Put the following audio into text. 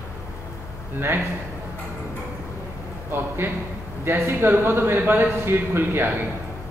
Next, okay. जैसे ही करूँगा तो मेरे पास एक शीट खुल के आ गई।